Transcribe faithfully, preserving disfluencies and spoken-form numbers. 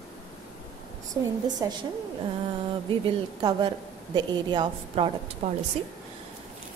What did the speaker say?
So in this session, uh, we will cover the area of product policy.